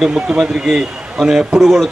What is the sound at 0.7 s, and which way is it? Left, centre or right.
A man's voice, centre.